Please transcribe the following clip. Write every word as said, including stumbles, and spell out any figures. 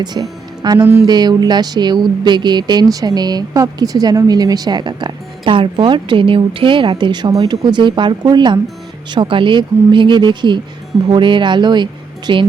আনন্দে, উল্লাসে, উদ্বেগে, টেনশনে সব কিছু যেন মিলেমিশে একাকার। তারপর ট্রেনে উঠে রাতের সময়টুকু যেই পার করলাম, সকালে ঘুম ভেঙে দেখি ভোরের আলোয় ট্রেন।